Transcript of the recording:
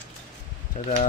짜잔.